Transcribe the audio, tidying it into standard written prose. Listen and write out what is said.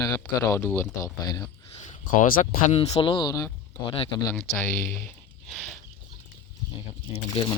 นะครับ ก็รอดูกันต่อไปนะครับ ขอสัก1,000 follow นะครับ พอได้กำลังใจ นี่ครับนี่ผมเรียกมัน